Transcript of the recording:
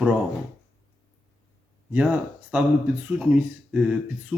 Право. Я ставлю під